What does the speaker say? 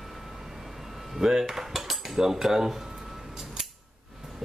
וגם כאן.